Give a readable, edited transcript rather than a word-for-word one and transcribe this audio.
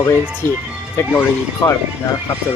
Innovative Technological นะครับ